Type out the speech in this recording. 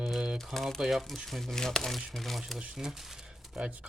Kanalda yapmış mıydım, yapmamış mıydım açılışını? Belki.